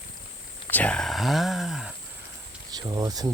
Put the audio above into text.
자, 좋습니다.